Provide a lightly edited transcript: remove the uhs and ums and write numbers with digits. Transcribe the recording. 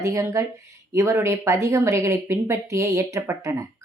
பதிகங்கள் இவருடைய பதிக முறைகளைப் பின்பற்றியே இயற்றப்பட்டன.